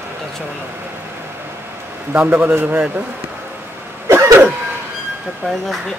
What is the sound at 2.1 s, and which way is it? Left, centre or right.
Speech, right.